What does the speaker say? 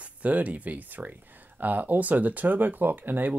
30 V3. Also, the TurboClock enables